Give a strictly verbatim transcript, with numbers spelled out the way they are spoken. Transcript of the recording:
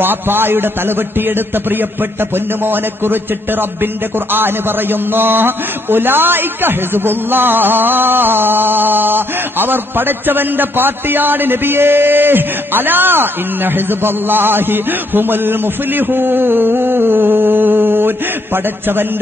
വാപ്പായുടെ തലവെട്ടിയെടുത്ത പ്രിയപ്പെട്ട പൊന്നുമോനെ കുറിച്ചിട്ട് റബ്ബിന്റെ ഖുർആന് പറയുന്നു, ഉലായിക ഹിസ്ബുല്ലാ, അവർ പടച്ചവന്റെ പാർട്ടിയാണ് നബിയേ. അലാ ഇന്ന ഹിസ്ബല്ലാഹി ഹുമുൽ മുഫ്ലിഹൂൻ, പടച്ചവന്റെ